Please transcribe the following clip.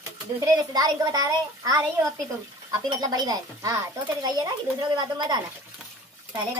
दूसरे रिश्तेदार इनको बता रहे आ रही हो अप्पी तुम, अप्पी मतलब बड़ी बहन। हाँ तो फिर वही है ना कि दूसरों की बातों मत आना पहले।